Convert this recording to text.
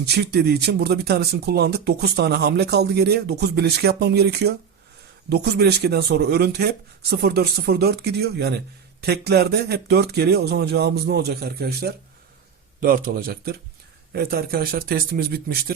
Çift dediği için burada bir tanesini kullandık. 9 tane hamle kaldı geriye. 9 bileşke yapmam gerekiyor. 9 bileşkeden sonra örüntü hep 0 4 0 4 gidiyor. Yani teklerde hep 4 geliyor. O zaman cevabımız ne olacak arkadaşlar? 4 olacaktır. Evet arkadaşlar, testimiz bitmiştir.